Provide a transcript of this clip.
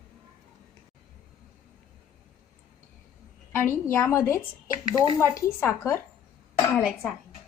आणि यामध्येच एक 2 वाटी साखर घालायचं आहे.